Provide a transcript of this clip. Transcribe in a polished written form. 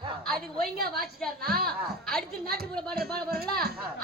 அதுக்கு ஒழுங்கா வாசிட்டாருன்னா அடுத்து நாட்டுப்புற பாடல் பாட போறல.